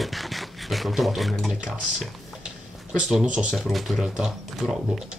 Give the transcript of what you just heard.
Perché l'ho trovato nelle casse. Questo non so se è pronto in realtà, però boh.